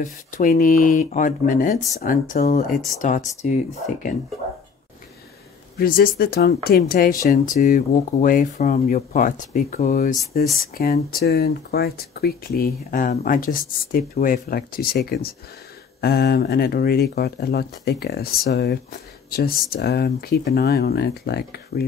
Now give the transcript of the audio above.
20 odd minutes until it starts to thicken. Resist the temptation to walk away from your pot because this can turn quite quickly. I just stepped away for like 2 seconds and it already got a lot thicker. So just keep an eye on it, like really.